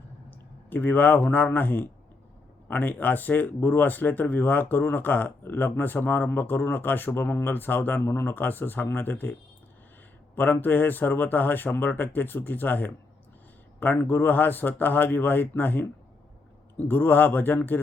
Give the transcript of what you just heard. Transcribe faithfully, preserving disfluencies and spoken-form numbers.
की विवाह होणार नाही आणि असे गुरु असले तर विवाह करू नका, लग्न समारंभ करू नका, शुभमंगल सावधान म्हणू नका असं सांगण्यात येते. परंतु हे सर्वतः शंभर टक्के चुकीचं आहे, कारण गुरु हा स्वतः विवाहित नाही. गुरु हा भजन कीर्तन.